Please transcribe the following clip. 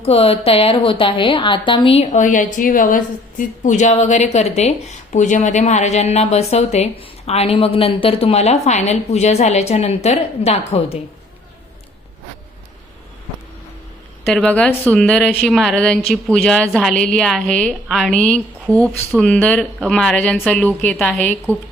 तयार होत आहे. आता मी याची व्यवस्थित पूजा वगैरे करते, पूजेमध्ये महाराजांना बसवते आणि मग नंतर तुम्हाला फायनल पूजा झाल्याच्या नंतर दाखवते. तर बघा, सुंदर अशी महाराजांची पूजा झालेली आहे आणि खूप सुंदर महाराजांचा लुक येत आहे. खूप.